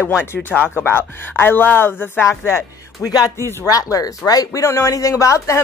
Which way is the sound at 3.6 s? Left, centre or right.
Left.